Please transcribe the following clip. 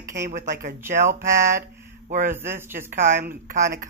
It came with like a gel pad, whereas this just kind of